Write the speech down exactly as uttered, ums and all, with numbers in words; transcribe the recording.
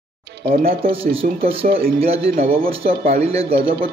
ଅନାଥ ଶିଶୁଙ୍କ ସହ ଇଂରାଜୀ ନବବର୍ଷ ପାଳିଲେ ଗଜପତି।